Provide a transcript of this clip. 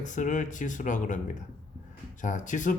X를 지수라 그럽니다. 자, 지수.